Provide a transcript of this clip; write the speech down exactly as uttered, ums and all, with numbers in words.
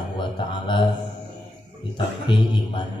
Wa taala, ditampi iman.